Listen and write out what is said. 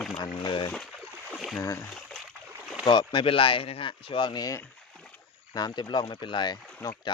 มันเลย นะฮะ ก็ไม่เป็นไรนะฮะช่วงนี้ น้ำเต็มร่องไม่เป็นไรนอกจาก